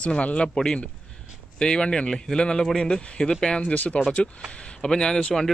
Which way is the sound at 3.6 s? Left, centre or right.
Left.